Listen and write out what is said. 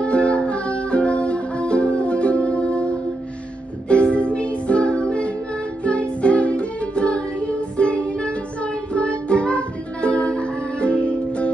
This is me swallowing my pride, standing in front of you, saying I'm sorry for that night.